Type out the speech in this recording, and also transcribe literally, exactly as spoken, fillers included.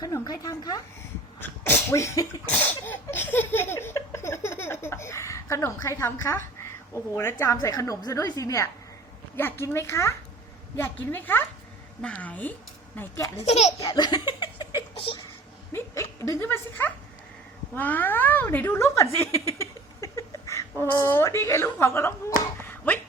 ขนมใครทำคะ อุ้ย ขนมใครทำคะ โอ้โห แล้วจามใส่ขนมซะด้วยสิเนี่ย อยากกินไหมคะ อยากกินไหมคะ ไหน ไหนแกะเลยสิ แกะเลย นี่เอ๊ะดึงขึ้นมาสิคะ ว้าว ไหนดูรูปก่อนสิ โอ้โห นี่ไงรูปของกระลำพูเฮ้ย